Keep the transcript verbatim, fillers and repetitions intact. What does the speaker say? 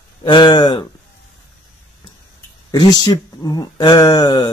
Uh, receive uh,